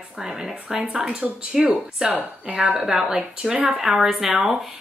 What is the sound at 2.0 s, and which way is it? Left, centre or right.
Speech, centre.